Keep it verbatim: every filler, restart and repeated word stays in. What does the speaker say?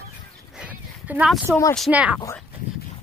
Not so much now.